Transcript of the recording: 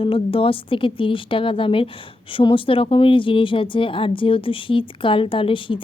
জন্য 10 থেকে 30 টাকা দামের সমস্ত রকমেরই জিনিস আছে। আর যেহেতু শীতকাল, তাহলে শীত।